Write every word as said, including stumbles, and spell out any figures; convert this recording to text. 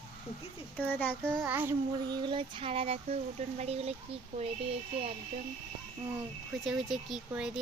তো দেখো, আর মুরগিগুলো ছাড়া দেখো উঠোন বাড়িগুলো কি করে দিয়েছে, একদম খুঁজে খুঁজে কি করে দিয়ে।